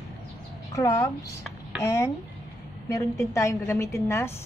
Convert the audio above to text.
Cloves, and meron din tayong gagamitin na